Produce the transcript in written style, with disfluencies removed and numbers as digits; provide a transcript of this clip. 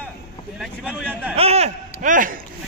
Flexible हो जाता है।